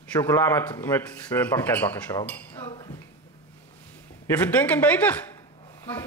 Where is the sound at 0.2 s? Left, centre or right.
Centre.